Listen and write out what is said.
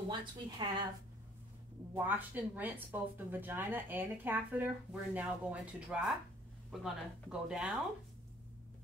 Once we have washed and rinsed both the vagina and the catheter, we're now going to dry. We're going to go down.